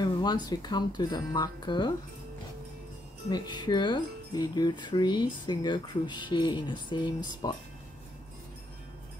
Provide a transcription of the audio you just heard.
And once we come to the marker, make sure we do 3 single crochet in the same spot.